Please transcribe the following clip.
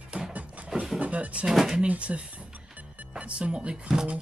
But it needs some what they call